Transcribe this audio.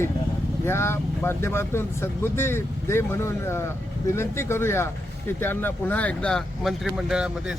या माध्यमातून सद्बुद्धी दे म्हणून विनंती करूया की त्यांना पुन्हा एकदा मंत्रिमंडळामध्ये.